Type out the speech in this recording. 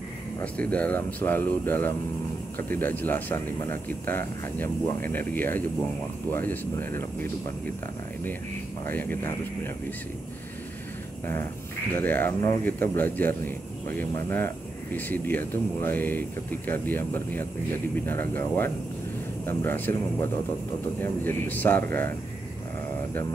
Pasti selalu dalam ketidakjelasan, di mana kita hanya buang energi aja, buang waktu aja sebenarnya dalam kehidupan kita. Nah, ini makanya kita harus punya visi. Nah, dari Arnold kita belajar nih bagaimana visi dia tuh mulai ketika dia berniat menjadi binaragawan dan berhasil membuat otot-ototnya menjadi besar kan, dan